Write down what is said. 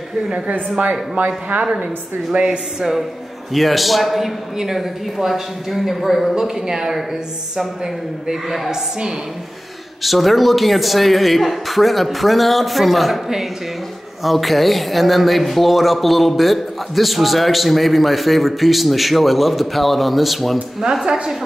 Because my patterning's through lace, so yes. What people, you know, the people actually doing the embroidery were looking at it is something they've never seen. So they're looking at, say, a printout from a painting. Okay, and then they blow it up a little bit. This was actually maybe my favorite piece in the show. I love the palette on this one. That's actually from